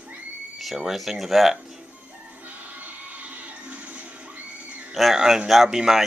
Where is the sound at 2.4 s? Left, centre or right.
Right.